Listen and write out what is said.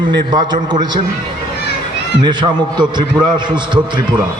নির্বাচন করেছেন, নেশামুক্ত ত্রিপুরা, সুস্থ ত্রিপুরা।